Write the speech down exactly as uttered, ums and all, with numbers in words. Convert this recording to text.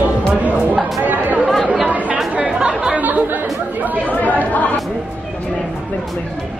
We have to capture, capture a moment.